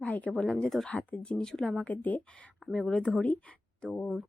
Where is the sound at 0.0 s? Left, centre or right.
Left.